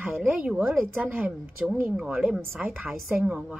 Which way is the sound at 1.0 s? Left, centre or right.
Right.